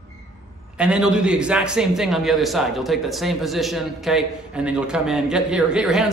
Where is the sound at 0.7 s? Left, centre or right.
Centre.